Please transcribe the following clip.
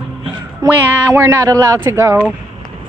Well, we're not allowed to go.